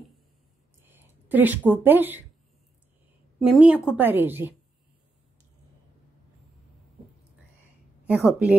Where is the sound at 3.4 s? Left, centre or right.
Centre.